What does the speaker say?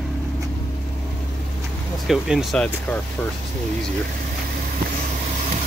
Let's go inside the car first, it's a little easier.